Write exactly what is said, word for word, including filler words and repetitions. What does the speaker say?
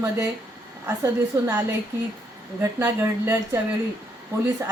मध्ये असं दिसून आले की घटना घडल्याच्या वेळी पोलीस.